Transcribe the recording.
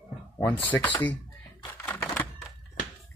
160.